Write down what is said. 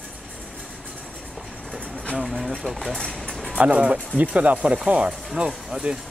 No, man, it's okay. I know, but you filled out for the car. No, I didn't.